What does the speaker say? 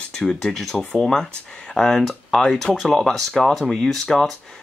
To a digital format. And I talked a lot about SCART, and we use SCART.